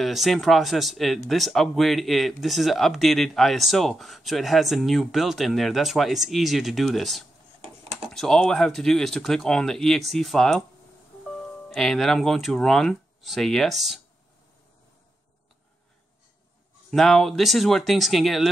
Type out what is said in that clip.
Same process. This upgrade, this is an updated ISO, so it has a new built in there. That's why it's easier to do this. So all I have to do is to click on the exe file, and then I'm going to run, say yes. Now this is where things can get a little